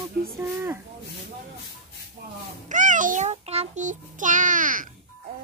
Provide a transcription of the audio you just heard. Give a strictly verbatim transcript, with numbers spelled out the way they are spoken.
Bisa. Ayo Kak bisa.